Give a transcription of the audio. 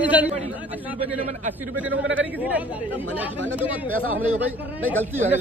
80 रुपए देने को मना करी किसी ने? पैसा हमने हो गई नहीं, गलती है।